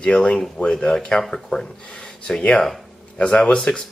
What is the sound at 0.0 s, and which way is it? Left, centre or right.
Speech, centre.